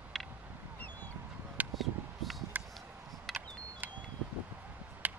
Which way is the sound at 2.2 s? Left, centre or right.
Centre.